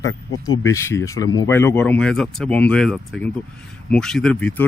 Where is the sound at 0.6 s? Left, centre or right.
Centre.